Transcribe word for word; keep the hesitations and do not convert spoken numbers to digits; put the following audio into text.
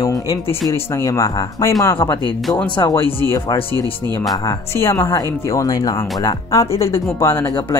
Yung M T series ng Yamaha, may mga kapatid doon sa Y Z F R series ni Yamaha. Si Yamaha M T oh nine lang ang wala. At idagdag mo pa na nag-apply